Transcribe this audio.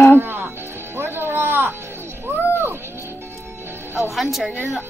Rock? Where's the rock? Woo! Oh, Hunter, you're not.